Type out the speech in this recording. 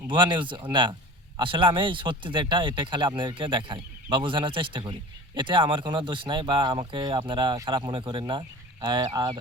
ভুয়া নিউজ না, আসলে আমি সত্যি যেটা এটা খালি আপনাদেরকে দেখাই বা বোঝানোর চেষ্টা করি। এতে আমার কোনো দোষ নাই বা আমাকে আপনারা খারাপ মনে করেন না। আর।